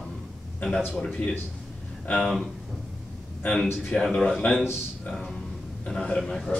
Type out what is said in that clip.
And that's what appears. And if you have the right lens, and I had a macro.